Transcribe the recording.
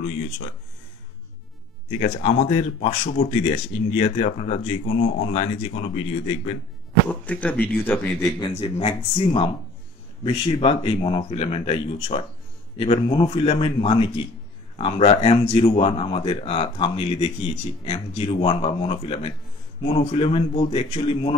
Use হয়। ঠিক আছে, আমাদের পার্শ্ববর্তী দেশ ইন্ডিয়াতে আপনারা যে কোনো অনলাইনে যে কোনো ভিডিও দেখবেন, প্রত্যেকটা ভিডিওতে আপনি দেখবেন যে ম্যাক্সিমাম বেশিরভাগ এই মনোফিলামেন্টটা ইউজ হয়। এবার মনোফিলামেন্ট মানে কি? আমরা M01 আমাদের থাম্বনেইলে দেখিয়েছি, M01 বা মনোফিলামেন্ট। মনোফিলামেন্ট বলতে অ্যাকচুয়ালি মনো